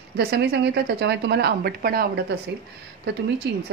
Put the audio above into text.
जसं मी सांगितलं त्याच्यामध्ये तुम्हाला आंबटपणा आवडत असेल तर तुम्ही चिंच.